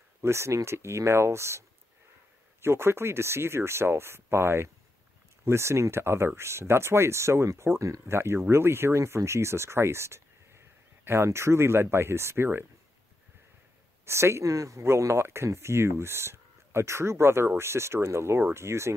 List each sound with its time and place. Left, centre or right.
0.2 s speech: right
2.6 s speech: right
14.0 s speech: right
14.9 s speech: right